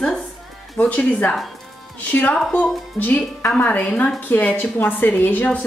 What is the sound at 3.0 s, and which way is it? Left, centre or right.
A woman's voice, left.